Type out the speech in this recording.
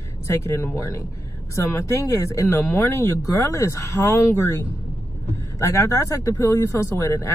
Take it in the morning. So my thing is, in the morning, your girl is hungry. Like, after I take the pill, you're supposed to wait an